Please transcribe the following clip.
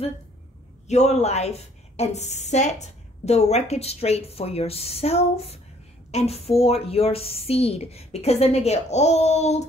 Your life and set the record straight for yourself and for your seed, because then they get old.